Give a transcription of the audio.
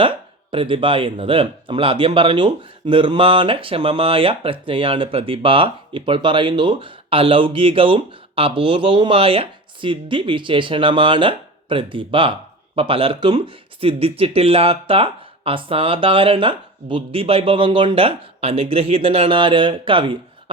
പ്രതിഭ എന്നത്. നമ്മൾ ആദ്യം പറഞ്ഞു നിർമ്മാണക്ഷമമായ പ്രജ്ഞയാണ് പ്രതിഭ. ഇപ്പോൾ പറയുന്നു അലൗകികവും അപൂർവവുമായ സിദ്ധി വിശേഷണമാണ് പ്രതിഭ. അപ്പൊ പലർക്കും സിദ്ധിച്ചിട്ടില്ലാത്ത അസാധാരണ ബുദ്ധിവൈഭവം കൊണ്ട് അനുഗ്രഹീതനാണ് ആര്? കവി.